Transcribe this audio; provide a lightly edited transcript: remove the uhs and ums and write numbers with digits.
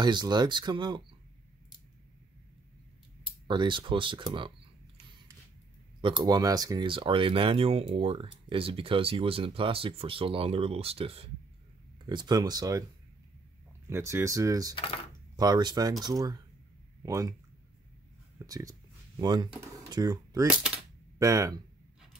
His legs come out? Are they supposed to come out? Look, what I'm asking is, are they manual, or is it because he was in the plastic for so long they're a little stiff? Let's put him aside. Let's see, this is Pyrus Fangzor. One. Let's see, it's 1, 2, 3. Bam.